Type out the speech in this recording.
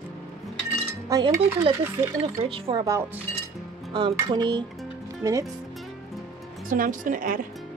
I am going to let this sit in the fridge for about 20 minutes. So now I'm just going to add